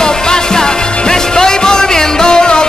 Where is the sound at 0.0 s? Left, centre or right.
Left.